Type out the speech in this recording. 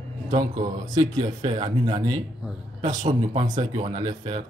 Donc, ce qui est fait en une année, personne ne pensait qu'on allait faire.